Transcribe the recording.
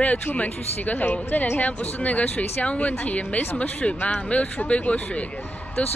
要出门去洗个头。这两天不是那个水箱问题，没什么水吗？没有储备过水，都是。